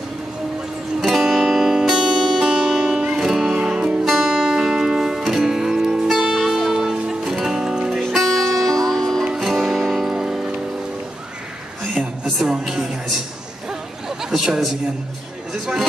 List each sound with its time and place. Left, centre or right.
1.0 s music: centre
3.2 s music: centre
4.0 s music: centre
8.0 s music: centre
11.8 s a sound: centre
15.6 s a man's voice: centre